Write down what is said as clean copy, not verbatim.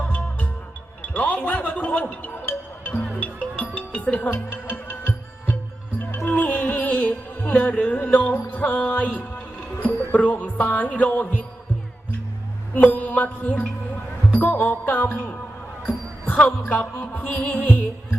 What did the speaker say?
ล้อมไว้ก่อนทุกคน อิสรา นี่นะหรือน้องชาย ร่วมสายโลหิต มึงมาคิด ก็กรรม ทำกับพี่